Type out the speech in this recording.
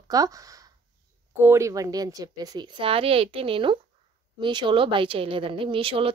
ఒక కోడ్ ఇవ్వండి అని చెప్పేసి. శారీ అయితే నేను మీషోలో బై చేయలేదండి. మీషోలో.